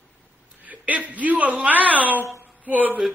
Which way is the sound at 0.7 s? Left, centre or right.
Right.